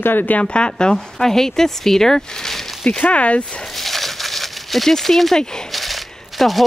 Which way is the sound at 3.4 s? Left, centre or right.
Centre.